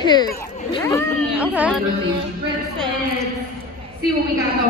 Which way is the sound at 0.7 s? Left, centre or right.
Centre.